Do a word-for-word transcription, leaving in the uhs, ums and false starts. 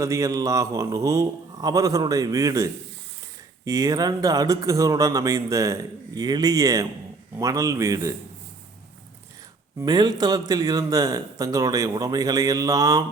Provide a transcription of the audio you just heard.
ரதியல்லாஹு அன்ஹு அவர்களுடைய வீடு இரண்டு அடுக்குகளுடன் அமைந்த எளிய மணல் வீடு. மேல்தளத்தில் இருந்த தங்களுடைய உடைமைகளையெல்லாம்.